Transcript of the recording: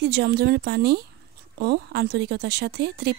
জমজমের পানি ও আন্তরিকতার সাথে।